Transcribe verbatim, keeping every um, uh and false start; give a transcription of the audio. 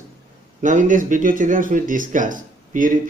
Now in this video, children, we discuss purification.